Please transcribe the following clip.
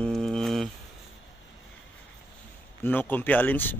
No compliance.